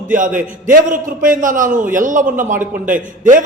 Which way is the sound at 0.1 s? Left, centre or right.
Right.